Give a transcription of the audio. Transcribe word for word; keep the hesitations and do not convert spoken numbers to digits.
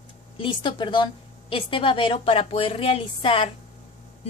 Listo, perdón, este babero para poder realizar.